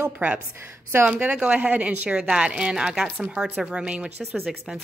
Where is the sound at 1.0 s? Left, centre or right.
Right.